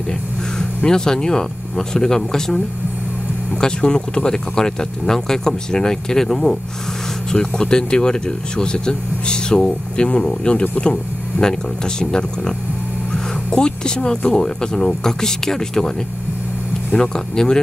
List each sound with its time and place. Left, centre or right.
0.6 s speech: centre
3.6 s speech: centre
16.9 s speech: centre